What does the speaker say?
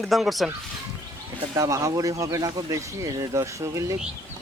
নির্ধারণ করছেন? এটার দাম আহামরি হবে না খুব বেশি, দর্শকের লিগ।